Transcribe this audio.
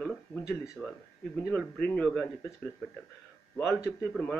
గుంజీలు తీసేవాళ్ళు. ఈ గుంజీలు వాళ్ళు బ్రెయిన్ యోగా అని చెప్పేసి పేరు పెట్టారు. వాళ్ళు చెప్తే ఇప్పుడు మన